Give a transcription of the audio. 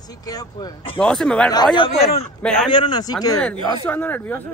Así que, pues. No, se me va el rollo, pues. Ya vieron, así que. Ando nervioso, ando nervioso.